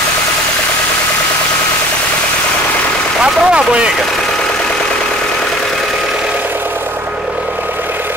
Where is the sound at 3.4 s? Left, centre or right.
Centre.